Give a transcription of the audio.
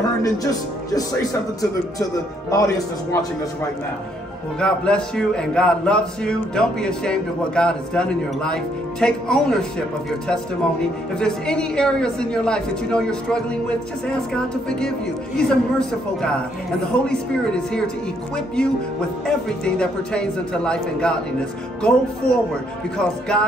Herndon, just say something to the audience that's watching us right now. Well, God bless you and God loves you. Don't be ashamed of what God has done in your life. Take ownership of your testimony. If there's any areas in your life that you know you're struggling with, just ask God to forgive you. He's a merciful God, and the Holy Spirit is here to equip you with everything that pertains unto life and godliness. Go forward because God